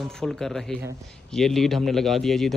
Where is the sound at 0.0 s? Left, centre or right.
Centre.